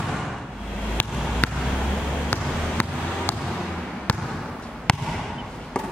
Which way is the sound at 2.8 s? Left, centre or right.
Left.